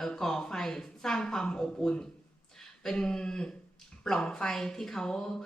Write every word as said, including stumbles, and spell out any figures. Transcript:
ก่อไฟสร้างความอบอุ่น เป็น ปล่องไฟที่เขา